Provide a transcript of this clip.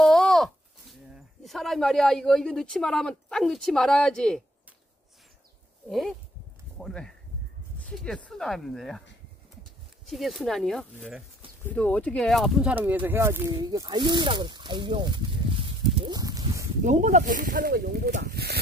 예. 이 사람이 말이야, 이거 넣지 마라 하면 딱 넣지 말아야지. 예? 오늘 시계 순환이네요. 시계 순환이요? 예. 그래도 어떻게 아픈 사람 위해서 해야지. 이게 갈용이라 그래, 갈용. 예. 응? 용보다 더 좋다는 거야, 용보다.